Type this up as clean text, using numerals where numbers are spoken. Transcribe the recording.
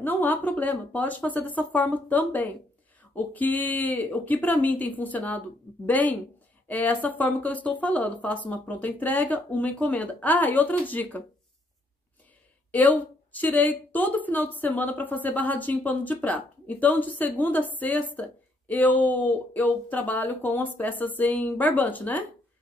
Não há problema, pode fazer dessa forma também. O que para mim tem funcionado bem é essa forma que eu estou falando. Faço uma pronta entrega, uma encomenda. Ah, e outra dica. Eu tirei todo final de semana para fazer barradinho em pano de prato. Então, de segunda a sexta, eu trabalho com as peças em barbante, né?